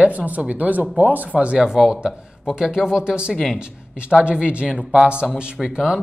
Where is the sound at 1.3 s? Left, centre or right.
Right.